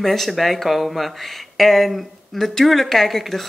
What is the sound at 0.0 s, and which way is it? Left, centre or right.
Speech, centre.